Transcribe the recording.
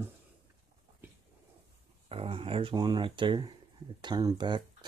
There's one right there. It turned back.